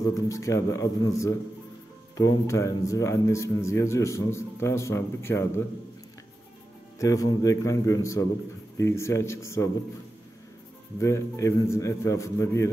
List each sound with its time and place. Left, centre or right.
0.1 s a man's voice: centre
7.0 s a man's voice: centre
11.0 s a man's voice: centre